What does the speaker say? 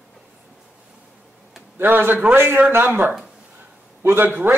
There is a greater number with a